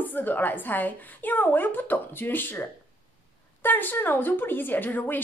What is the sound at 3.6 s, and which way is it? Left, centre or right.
A woman's voice, left.